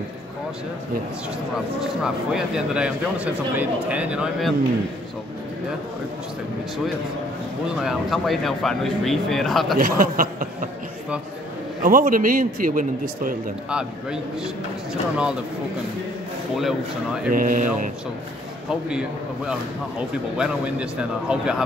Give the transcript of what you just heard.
Of course, yeah. Yeah. It's just a fight at the end of the day. I'm doing it since I'm bleeding 10, you know what I mean? So, yeah, I'm excited. I'm buzzing I am. I can't wait now for a nice refeed after tomorrow. Stop. And what would it mean to you winning this title then? Ah, it'd be great. Considering all the fucking pullouts and everything, you know. So hopefully, well, not hopefully, but when I win this, then hopefully I have.